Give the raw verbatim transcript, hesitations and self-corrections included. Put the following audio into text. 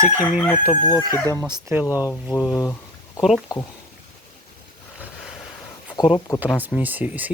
Тільки мій мотоблок іде мастила в коробку, в коробку трансмісії і скільки.